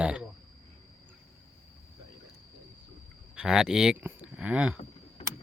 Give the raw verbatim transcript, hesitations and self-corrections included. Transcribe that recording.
ขาดอีกอ้าว